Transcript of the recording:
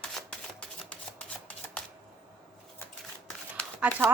আচ্ছা।